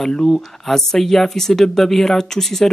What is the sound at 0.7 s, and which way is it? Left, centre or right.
Speech, centre.